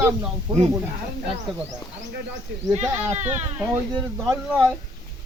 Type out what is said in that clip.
একটা কথা, এটা এত সহজের দল নয়।